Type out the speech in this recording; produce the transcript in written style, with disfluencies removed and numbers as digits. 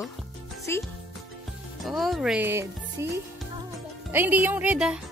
See? All red. See? Ay, hindi yung red ah.